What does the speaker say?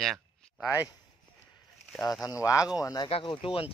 Nha. Đây. Giờ thành quả của mình đây các cô chú anh.